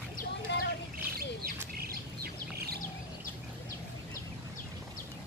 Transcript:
Ito ang laro ni Gigi.